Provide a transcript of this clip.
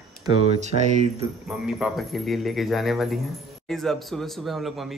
तो चाय mummy papa के लिए लेके जाने वाली हैं। अब सुबह सुबह हम लोग मम्मी।